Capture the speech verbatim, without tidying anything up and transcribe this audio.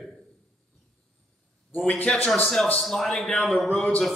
When we catch ourselves sliding down the roads of